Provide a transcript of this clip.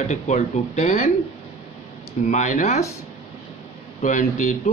Equal to 10 minus 22।